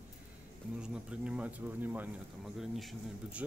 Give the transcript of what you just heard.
Нужно принимать во внимание там ограниченный бюджет.